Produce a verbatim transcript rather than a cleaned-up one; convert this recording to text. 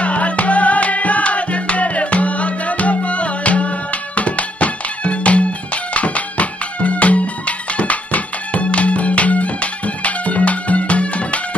चोर आज तेरे बाग में पाया।